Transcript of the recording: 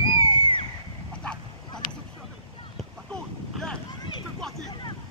Attaque. Bien. C'est quoi?